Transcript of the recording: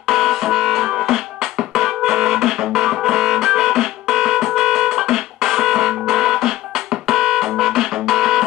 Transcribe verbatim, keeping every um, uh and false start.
(no speech)